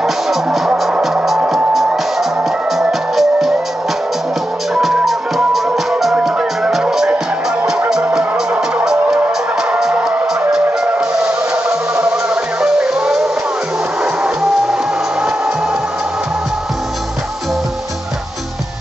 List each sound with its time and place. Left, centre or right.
0.0 s music: centre
4.7 s music: centre
11.0 s music: centre